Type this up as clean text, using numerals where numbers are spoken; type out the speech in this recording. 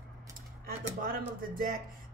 At the bottom of the deck,